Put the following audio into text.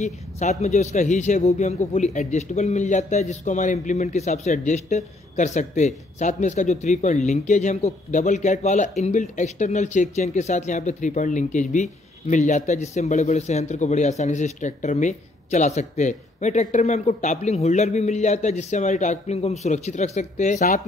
साथ में जो इसका हीच है वो भी हमको फुली एडजस्टेबल मिल जाता है, जिसको हमारे इंप्लीमेंट के हिसाब से एडजस्ट कर सकते हैं। साथ में इसका जो 3 पॉइंट लिंकेज है हमको डबल कैट वाला inbuilt external check chain के साथ यहाँ पे 3 पॉइंट लिंकेज भी मिल जाता है, जिससे हम बड़े बड़े संयंत्र को बड़ी आसानी से इस ट्रैक्टर में चला सकते हैं। वही ट्रैक्टर में हमको टापलिंग होल्डर भी मिल जाता है, जिससे हमारी टापलिंग को हम सुरक्षित रख सकते हैं। साथ।